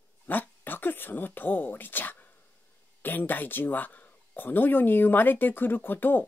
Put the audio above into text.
まったくその通りじゃ。現代人はこの世に生まれてくることを